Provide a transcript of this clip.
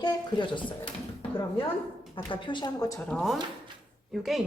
이렇게 그려줬어요. 그러면 아까 표시한 것처럼 이게.